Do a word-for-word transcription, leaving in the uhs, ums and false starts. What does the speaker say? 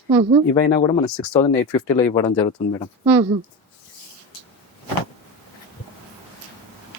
ఇవైనా కూడా మనం six thousand eight ఫిఫ్టీలో ఇవ్వడం జరుగుతుంది మేడం.